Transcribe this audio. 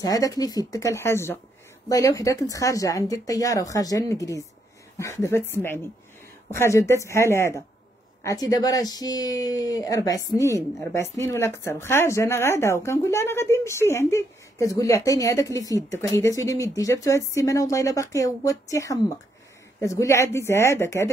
هذاك اللي في يدك الحاجة. والله الا وحده كنت خارجه عندي الطيارة وخارجه للانجليز دابا تسمعني، وخارجه دات بحال هذا. عرفتي دابا راه شي 4 سنين، 4 سنين ولا أكثر، وخارجه أنا غاده وكنقول لها أنا غادي نمشي عندي، كتقول لي عطيني هذاك اللي في يدك، وحيداتو لي من يدي، جابتو هاد السيمانة والله الا باقي هو تيحمق. كتقول لي عديت هذاك.